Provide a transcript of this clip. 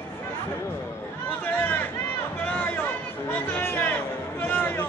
Potere! Operaio! Potere! Operaio!